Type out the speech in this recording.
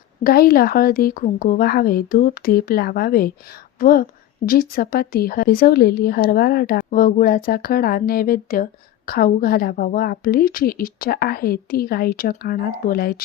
गाईला हळदी कुंकू वाहावे, धूप दीप लावावे व जी चपाती भिजवलेली हरभरा डाळ व गुळाचा खडा नैवेद्य खाऊ घालावा व आपली जी इच्छा आहे ती गाईच्या कानात बोलायची.